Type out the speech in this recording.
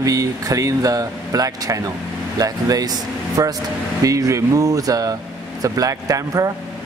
We clean the black channel like this. First, we remove the black damper.